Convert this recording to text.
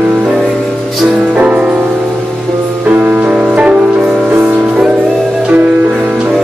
Running away.